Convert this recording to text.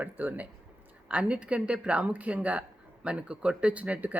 పడుతూ ఉన్నాయి. అన్నిటికంటే ప్రాముఖ్యంగా మనకు కొట్టొచ్చినట్టు.